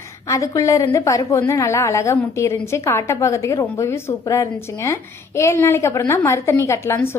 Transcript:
அதுக்குள்ளே இருந்து பருப்பு வந்து நல்லா அழகாக முட்டி இருந்துச்சு. காட்டை பார்க்கறதுக்கு ரொம்பவே சூப்பராக இருந்துச்சுங்க. 7 நாளைக்கு அப்புறம் தான் மருத்தண்ணி கட்டலான்னு.